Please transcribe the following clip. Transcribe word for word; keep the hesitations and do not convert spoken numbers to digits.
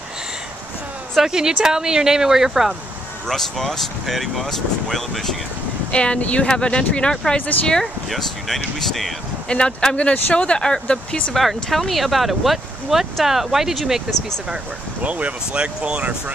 So can you tell me your name and where you're from? Russ Voss and Patty Voss. We're from Wayland, Michigan. And you have an entry in ArtPrize this year? Yes, United We Stand. And now I'm going to show the art, the piece of art, and tell me about it. What, what, uh, why did you make this piece of artwork? Well, we have a flagpole in our front